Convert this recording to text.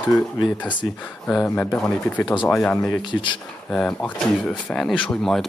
Lehetővé teszi, mert be van építve itt az alján még egy kis aktív fan is, hogy majd.